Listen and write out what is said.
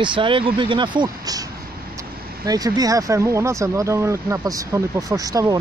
I Sverige går byggena fort. När jag gick förbi här för en månad sedan, då hade de väl knappast hunnit på första våningen.